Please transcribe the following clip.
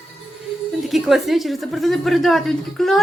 Він такий класнючий, що це просто не передати. Він такий класний.